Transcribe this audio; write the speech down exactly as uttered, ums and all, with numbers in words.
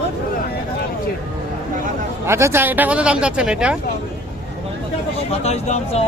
আচ্ছা আচ্ছা, এটা কত দাম যাচ্ছেন এটা? সাতাশ দাম।